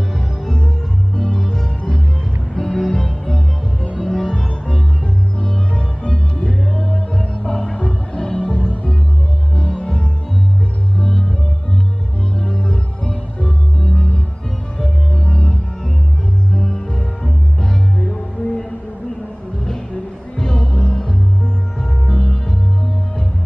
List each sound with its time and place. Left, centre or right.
1.1 s music: centre
2.6 s music: centre
4.0 s music: centre
5.4 s music: left
6.8 s music: centre
13.8 s music: centre
15.2 s music: left
16.6 s music: centre
20.3 s music: centre